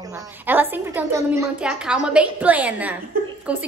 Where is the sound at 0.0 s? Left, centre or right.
Centre.